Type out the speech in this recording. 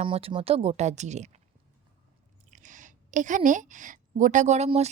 চামচ মতো গোটা জিরে। এখানে গোটা গরম মশলা।